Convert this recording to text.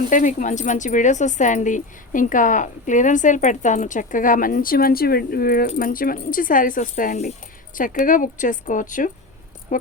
ఉంటే మీకు మంచి మంచి వీడియోస్ వస్తాయండి. ఇంకా క్లియరెన్స్ సేల్ పెడతాను. చక్కగా మంచి మంచి శారీస్ వస్తాయండి. చక్కగా బుక్ చేసుకోవచ్చు.